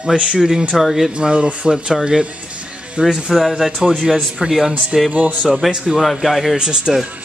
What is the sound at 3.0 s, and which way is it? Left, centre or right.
Speech, centre.